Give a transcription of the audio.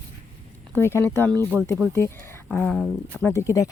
তো এখানে তো আমি বলতে বলতে আপনাদেরকে।